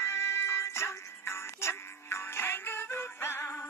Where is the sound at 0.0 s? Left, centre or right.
Left.